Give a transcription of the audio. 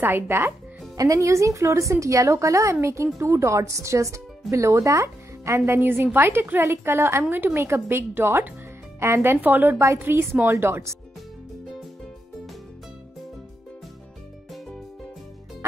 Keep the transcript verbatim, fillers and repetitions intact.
Side that. And then using fluorescent yellow color, I'm making two dots just below that. And then using white acrylic color, I'm going to make a big dot and then followed by three small dots.